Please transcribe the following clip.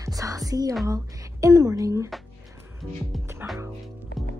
So I'll see y'all in the morning tomorrow.